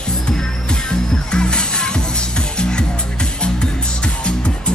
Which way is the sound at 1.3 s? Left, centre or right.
Left.